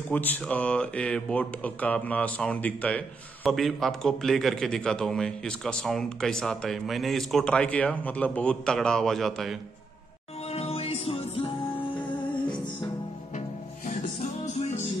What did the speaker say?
कुछ ये बोट का अपना साउंड दिखता है। अभी आपको प्ले करके दिखाता हूँ मैं इसका साउंड कैसा आता है। मैंने इसको ट्राई किया, मतलब बहुत तगड़ा आवाज़ आता है।